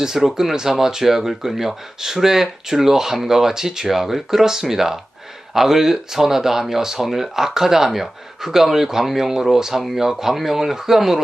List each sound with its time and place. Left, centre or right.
0.0 s speech: centre